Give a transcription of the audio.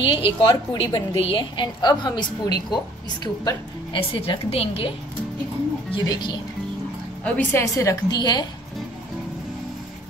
ये एक और पूड़ी बन गई है। एंड अब हम इस पूड़ी को इसके ऊपर ऐसे रख देंगे। ये देखिए, अब इसे ऐसे रख दी है।